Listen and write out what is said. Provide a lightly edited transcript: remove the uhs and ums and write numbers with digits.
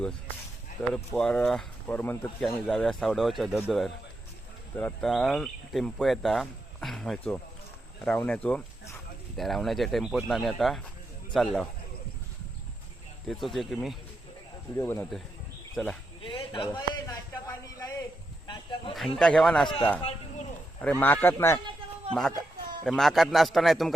दिवस. तर पोर पोर म्हणतात की आम्ही जाऊया सावडावच्या धबधब्यावर. तर आता टेम्पो येता व्हायचो रावण्याचो, त्या रावण्याच्या टेम्पोत आम्ही आता चाललो. तेचोच एक मी व्हिडिओ बनवतोय. चला जाऊया. घंटा घ्यावा नाश्ता. अरे माकत नाही माक, अरे माकात नाश्ता नाही तुमका.